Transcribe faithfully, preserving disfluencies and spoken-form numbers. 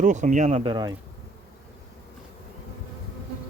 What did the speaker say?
Рухом я набираю.